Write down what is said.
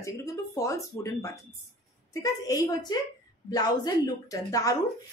এগুলো কিন্তু false wooden buttons, ঠিক আছে? এই হচ্ছে ব্লাউজের লুকটা, দারুণ।